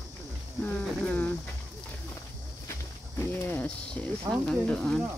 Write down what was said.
Yes, hanggang doon.